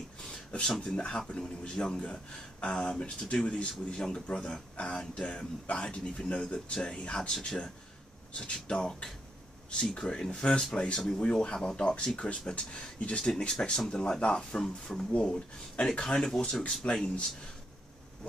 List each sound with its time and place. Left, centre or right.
0.5 s speech: centre